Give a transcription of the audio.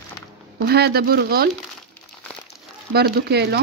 وهذا برغل برضو كيلو.